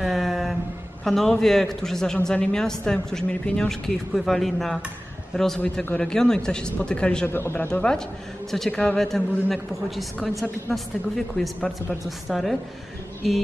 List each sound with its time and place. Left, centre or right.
0.0 s vehicle: centre
1.0 s a man's voice: centre
7.2 s speech: left
7.8 s a man's voice: centre